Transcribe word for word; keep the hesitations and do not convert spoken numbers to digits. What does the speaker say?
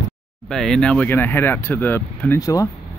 Bay, and now we're gonna head out to the peninsula.